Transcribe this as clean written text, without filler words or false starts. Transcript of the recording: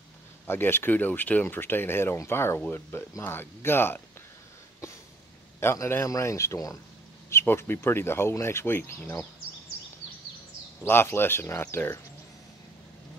I guess kudos to them for staying ahead on firewood, but my God, out in a damn rainstorm. It's supposed to be pretty the whole next week, you know. Life lesson right there.